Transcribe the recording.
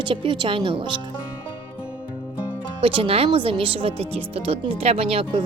Пів чайна ложка. Починаємо замішувати тісто. Тут не треба ніякої.